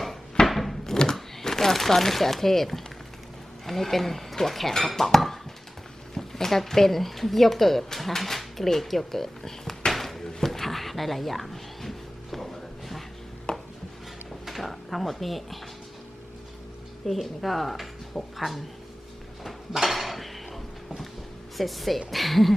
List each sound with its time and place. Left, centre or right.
0.4 s a sound: centre
0.9 s speech: centre
9.9 s a sound: centre
13.5 s chopping: centre
14.4 s drawer open or close: centre
17.1 s speech: centre
19.7 s dishes: centre
21.6 s speech: centre